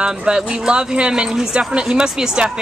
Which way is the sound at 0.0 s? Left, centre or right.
Centre.